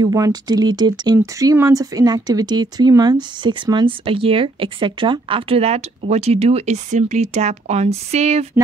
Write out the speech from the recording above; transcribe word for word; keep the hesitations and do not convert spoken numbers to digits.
You want to delete it in three months of inactivity, three months, six months, a year, et cetera. After that, what you do is simply tap on save.